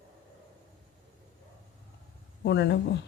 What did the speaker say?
বুনে নেব।